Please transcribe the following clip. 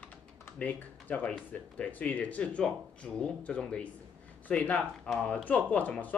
Make 这个意思，对，所以制作、煮这种的意思。所以呢，做过怎么说？